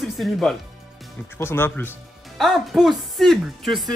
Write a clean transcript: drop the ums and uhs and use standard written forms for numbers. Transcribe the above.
C'est 1000 balles. Donc tu penses qu'on en a plus? Impossible que c'est.